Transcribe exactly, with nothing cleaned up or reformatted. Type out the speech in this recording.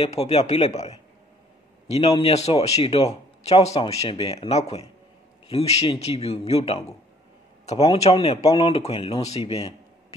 ဖော်ပြပေးလိုက်ပါတယ်။ညီနောင်မြတ်စောအရှိတော်ကျောက်ဆောင်ရှင်ပင်အနောက်ခွင်လူရှင်ကြည်ပြူမြို့တောင်ကိုကပေါင်းချောင်းနဲ့ပေါင်းလောင်းတခွင်လွန်စီပင်။